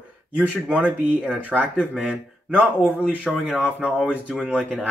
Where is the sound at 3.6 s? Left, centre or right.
Right.